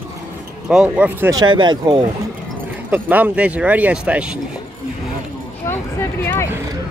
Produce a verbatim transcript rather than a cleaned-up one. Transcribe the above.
Well, we're off to the Showbag Hall. Look, Mum, there's your radio station. twelve seventy-eight.